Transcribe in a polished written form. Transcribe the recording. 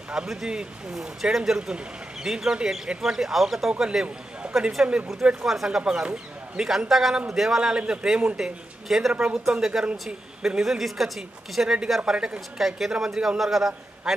అభివృద్ధి చేయడం జరుగుతుంది. దీంట్లో ఎటువంటి అవకతవకలు లేవు. ఒక్క నిమిషం మీరు గుర్తుపెట్టుకోవాలి సంగప్ప గారు, మీకు అంతగానం దేవాలయాల మీద ప్రేమ ఉంటే కేంద్ర ప్రభుత్వం దగ్గర నుంచి మీరు నిధులు తీసుకొచ్చి, కిషన్ రెడ్డి గారు పర్యాటక కేంద్ర మంత్రిగా ఉన్నారు కదా, ఆయన.